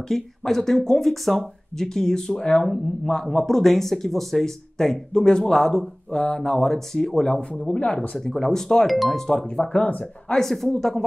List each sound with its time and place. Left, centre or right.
0.1 s speech: centre
8.3 s speech: centre
9.7 s speech: left
10.3 s speech: centre